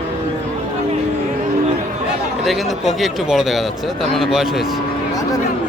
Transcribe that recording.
এটা কিন্তু পকি একটু বড় দেখা যাচ্ছে, তার মানে বয়স হয়েছে।